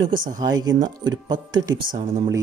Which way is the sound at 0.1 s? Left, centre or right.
Right.